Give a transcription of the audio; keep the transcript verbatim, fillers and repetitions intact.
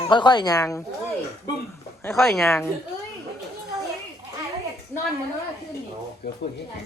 ค่อยๆยาง ค่อยๆยาง นอนมันว่าขึ้นนี่ เกือบพูดอย่างนี้